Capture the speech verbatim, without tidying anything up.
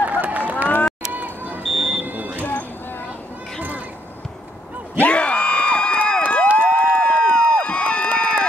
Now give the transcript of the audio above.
Come on. Yeah!